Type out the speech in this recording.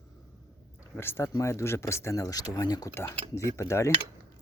Верстат має дуже просте налаштування кута. Дві педалі.